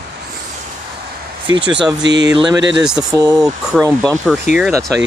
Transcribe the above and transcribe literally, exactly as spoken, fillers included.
Features of the Limited is the full chrome bumper here. That's how you